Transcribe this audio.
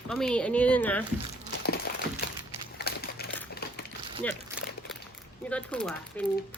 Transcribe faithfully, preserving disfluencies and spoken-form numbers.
ก็มีอันนี้ด้วยนะ เนี่ย นี่ก็ถั่วเป็น